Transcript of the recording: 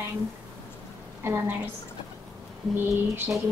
And then there's me shaking.